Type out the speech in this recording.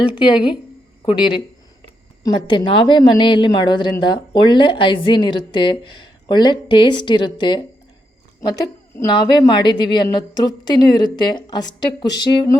ಹೆಲ್ತಿಯಾಗಿ ಕುಡೀರಿ. ಮತ್ತು ನಾವೇ ಮನೆಯಲ್ಲಿ ಮಾಡೋದರಿಂದ ಒಳ್ಳೆ ಹೈಜೀನ್ ಇರುತ್ತೆ, ಒಳ್ಳೆ ಟೇಸ್ಟ್ ಇರುತ್ತೆ, ಮತ್ತು ನಾವೇ ಮಾಡಿದ್ದೀವಿ ಅನ್ನೋ ತೃಪ್ತಿಯೂ ಇರುತ್ತೆ, ಅಷ್ಟೇ ಖುಷಿಯೂ.